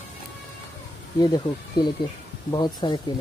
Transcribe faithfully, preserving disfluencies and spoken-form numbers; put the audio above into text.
ये देखो केले के बहुत सारे केले।